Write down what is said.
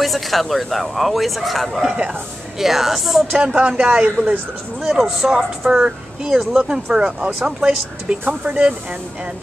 Always a cuddler, though. Always a cuddler. Yeah. Yes. Well, this little 10-pound guy with his little soft fur, he is looking for someplace to be comforted and